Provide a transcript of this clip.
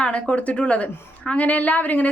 കൊടുത്തിട്ടുള്ളത്. അങ്ങനെ എല്ലാവരും ഇങ്ങനെ.